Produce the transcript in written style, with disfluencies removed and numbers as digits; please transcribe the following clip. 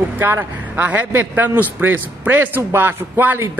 O cara arrebentando nos preços. Preço baixo, qualidade.